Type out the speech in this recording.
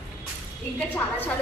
ఇంకా చాలా చాలా.